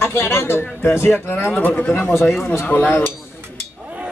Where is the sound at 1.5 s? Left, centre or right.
Left.